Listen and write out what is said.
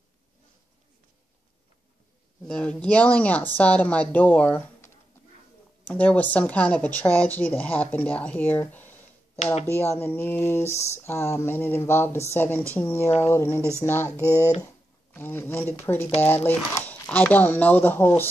They're yelling outside of my door. There was some kind of a tragedy that happened out here that'll be on the news, and it involved a 17-year-old, and it is not good, and it ended pretty badly. I don't know the whole